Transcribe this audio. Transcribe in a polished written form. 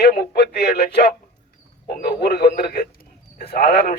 37 லட்சம் உங்க ஊருக்கு வந்திருக்கு. சாதாரண.